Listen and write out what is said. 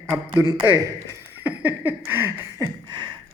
อับดุลเอ้ย